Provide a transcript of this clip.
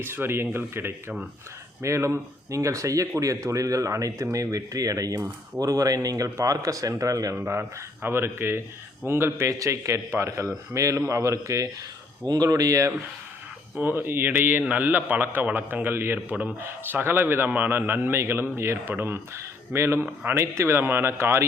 ஐஸ்வர்யங்கள் கிடைக்கும். மேலும் நீங்கள் செய்யக்கூடிய தொழில்கள் அனைத்துமே வெற்றி அடையும். ஒருவரை நீங்கள் பார்க்க சென்றால் என்றால் அவருக்கு உங்கள் பேச்சை கேட்பார்கள். மேலும் அவருக்கு உங்களுடைய இடையே நல்ல பழக்க வழக்கங்கள் ஏற்படும். சகல விதமான நன்மைகளும் ஏற்படும். மேலும் அனைத்து விதமான காரிய.